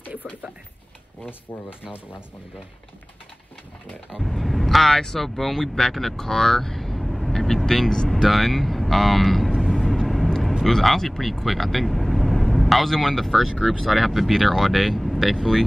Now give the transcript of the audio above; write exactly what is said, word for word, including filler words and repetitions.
eight forty-five. Well, it's four of us now. The last one to go. All right, so boom, we back in the car. Everything's done. Um, it was honestly pretty quick. I think I was in one of the first groups, so I didn't have to be there all day, thankfully.